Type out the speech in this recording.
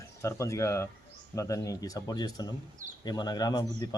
సర్పంచ్గా అతనికి సపోర్ట్ చేస్తున్నాం. ఈ మన గ్రామాభివృద్ధి.